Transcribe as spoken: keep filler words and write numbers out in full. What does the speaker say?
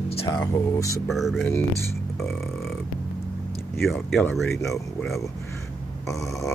Tahoe, Suburbans, uh, y'all, y'all already know, whatever. Uh,